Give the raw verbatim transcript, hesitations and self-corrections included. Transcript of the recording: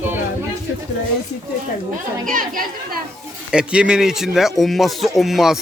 Et yemeğinin içinde olmazsa olmaz.